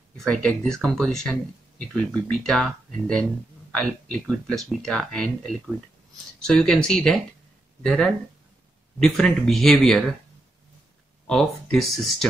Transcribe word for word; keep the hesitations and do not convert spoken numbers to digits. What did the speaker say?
If I take this composition, it will be beta and then liquid plus beta and a liquid. So you can see that there are different behavior of this system.